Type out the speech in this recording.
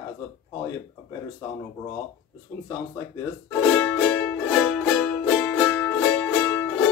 Has probably a better sound overall. This one sounds like this.